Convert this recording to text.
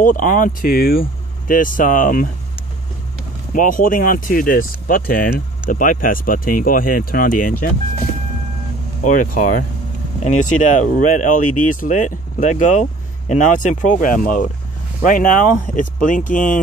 Hold on to this, while holding on to this button, the bypass button, you go ahead and turn on the engine or the car, and you see that red LED is lit. Let go, and now it's in program mode. Right now it's blinking.